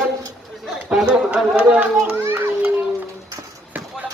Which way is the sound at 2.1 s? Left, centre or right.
Right.